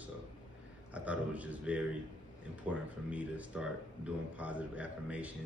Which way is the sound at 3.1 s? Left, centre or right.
Centre.